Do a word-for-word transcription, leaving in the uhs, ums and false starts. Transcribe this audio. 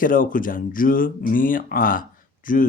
Kere okuyacaksın. Cümi'a. Cü.